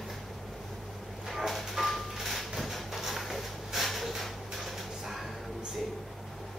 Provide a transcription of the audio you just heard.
ครับ30